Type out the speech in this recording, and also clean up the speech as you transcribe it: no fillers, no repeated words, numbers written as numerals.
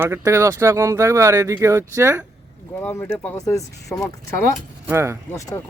Market থেকে 10 টাকা কম থাকবে। আর এদিকে হচ্ছে গলা মেটে পাকস্থলী সমাক ছাড়া 10 টাকা।